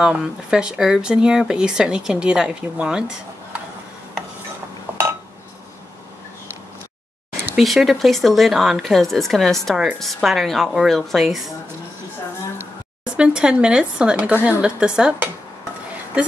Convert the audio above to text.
fresh herbs in here, but you certainly can do that if you want. Be sure to place the lid on because it's going to start splattering all over the place. It's been 10 minutes, so let me go ahead and lift this up. This